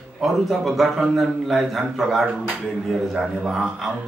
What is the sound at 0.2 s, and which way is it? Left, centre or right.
Speech, centre.